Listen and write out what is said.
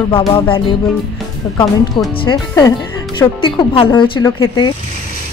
বাবা valuable comment করছে। সত্যি খুব ভালো হয়েছিল খেতে।